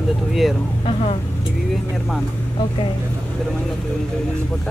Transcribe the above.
Detuvieron. Ajá. Y vive mi hermano. Ok. Pero imagínate, yo estoy viniendo para acá.